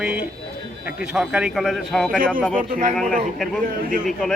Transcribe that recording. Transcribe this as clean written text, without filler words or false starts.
আমি একটি সরকারি কলেজের সহকারী অধ্যাপক, শেরেবাংলা শিকারপুর ডিগ্রি কলেজ।